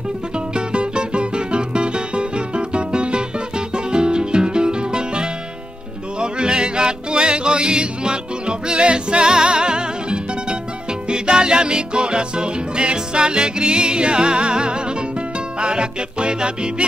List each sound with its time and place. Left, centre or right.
0.6 s music: right